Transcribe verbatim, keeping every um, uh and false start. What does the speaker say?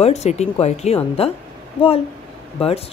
Bird sitting quietly on the wall. Birds.